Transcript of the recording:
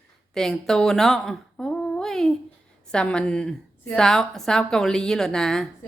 แต่งโตเนาะ โอ้ย ส่ำอันสาวเกาหลีโลดนะ